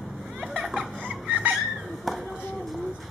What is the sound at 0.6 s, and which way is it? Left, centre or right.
Music, centre.